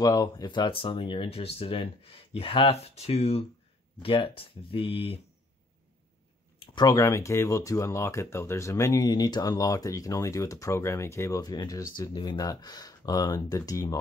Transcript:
Well, if that's something you're interested in, you have to get the programming cable to unlock it though. There's a menu you need to unlock that you can only do with the programming cable if you're interested in doing that on the DMOD.